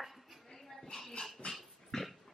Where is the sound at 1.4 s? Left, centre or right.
Left.